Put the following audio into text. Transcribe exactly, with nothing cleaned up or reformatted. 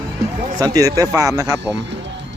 สันติแทรกเตอร์ฟาร์มนะครับผม